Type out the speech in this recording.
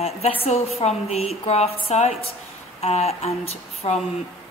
Vessel from the graft site and from